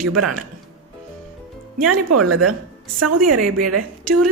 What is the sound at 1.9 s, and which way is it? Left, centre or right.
A woman's voice, right.